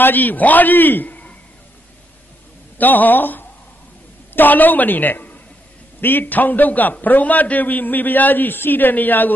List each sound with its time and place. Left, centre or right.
0.0 s a man's voice: left
2.8 s a man's voice: left